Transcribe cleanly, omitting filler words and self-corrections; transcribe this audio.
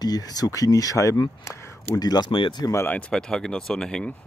Die Zucchini-Scheiben. Und die lassen wir jetzt hier mal ein, zwei Tage in der Sonne hängen.